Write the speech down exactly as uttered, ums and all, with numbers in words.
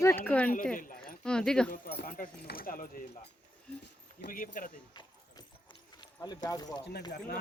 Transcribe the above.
పట్టుకో అంటే ఆ, దిగు. కాంటాక్ట్ నిన్ను కొట్టి అలో చేయాల. మళ్ళీ బ్యాగ్.